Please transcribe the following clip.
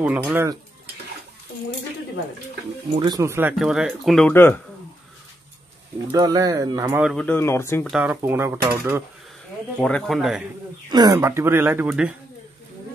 নহ'লে মৰিচ মছলা একেবাৰে কুন্দে উদে উদে হলে নামা নৰসিং পটা আৰু পুঙৰা পটা উদে পৰে খন্দে বাতি পৰি এলাই দিব দি।